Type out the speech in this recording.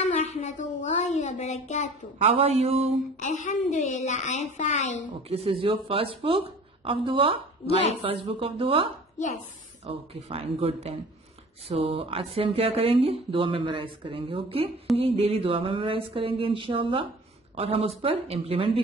Warahmatullahi wabarakatuh. How are you? Alhamdulillah, I'm fine. Okay, this is your first book of dua? My Yes. first book of dua? Yes. Okay, fine, good then. So आज से हम क्या करेंगे? दुआ memorise करेंगे। Okay, daily दुआ memorise करेंगे इंशाअल्लाह, और हम उस पर इम्प्लीमेंट भी।